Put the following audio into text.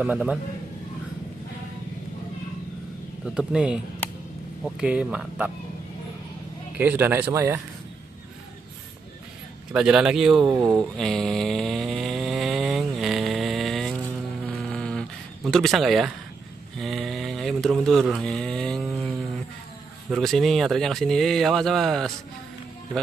Teman-teman. Tutup nih. Oke, mantap. Oke, sudah naik semua ya. Kita jalan lagi yuk. Eng, eng. Mundur bisa nggak ya? Eng, ayo mundur, mundur. Eng. Mundur ke sini, atriknya ke sini. Awas, awas. Coba.